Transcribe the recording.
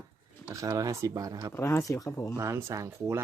ราคา150 บาทนะครับ 150ครับผม ร้านสางโคราช